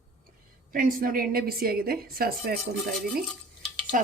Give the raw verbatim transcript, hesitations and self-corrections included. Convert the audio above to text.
Friends ನೋಡಿ, ಎಣ್ಣೆ ಬಿಸಿಯಾಗಿದೆ. ಸಾಸಿವೆ ಹಾಕ್ಕೊತಾ ಇದ್ದೀನಿ.